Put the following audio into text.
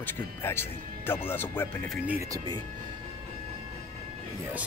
Which could actually double as a weapon if you need it to be. Yes.